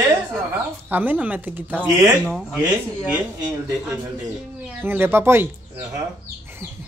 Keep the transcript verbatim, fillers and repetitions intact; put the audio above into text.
Ajá. A mí no me te quitaste. Bien, no. Bien, bien, en el de, en el de. En el de Papoy. Ajá.